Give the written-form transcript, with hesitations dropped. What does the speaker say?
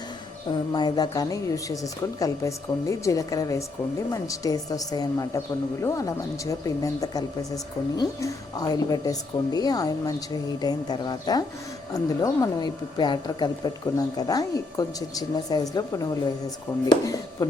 మైదా కానీ యూజ్ చేసేసుకొని కలిపేసుకోండి. జీలకర్ర వేసుకోండి, మంచి టేస్ట్ వస్తాయి అన్నమాట పునుగులు. అలా మంచిగా పిండి అంతా కలిపేసేసుకొని ఆయిల్ పెట్టేసుకోండి. ఆయిల్ మంచిగా హీట్ అయిన తర్వాత అందులో మనం ఇప్పుడు బ్యాటర్ కలిపెట్టుకున్నాం కదా, కొంచెం చిన్న సైజులో పునుగులు వేసేసుకోండి.